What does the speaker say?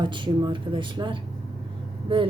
Açayım arkadaşlar. Böyle.